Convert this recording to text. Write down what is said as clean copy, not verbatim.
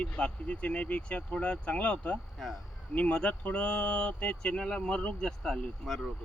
बाकीच्या चण्यापेक्षा थोडा चांगला होता आणि मधात थोडं ते चण्याला मररोग जास्त आली होती. मर रोग.